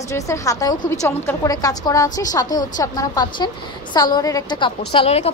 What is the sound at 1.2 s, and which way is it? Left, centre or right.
A woman's voice, centre.